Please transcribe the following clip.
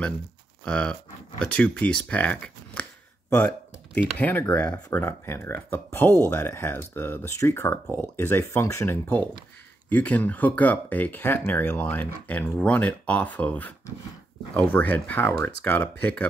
In a two-piece pack. But the pantograph, or not pantograph, the pole that it has, the streetcar pole, is a functioning pole. You can hook up a catenary line and run it off of overhead power. It's got a pickup.